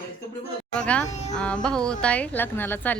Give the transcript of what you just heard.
बघा, भाऊ ताई लग्नाला चालले.